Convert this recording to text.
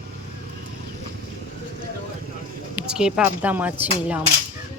আজকে পাবদা মাছ নিলাম।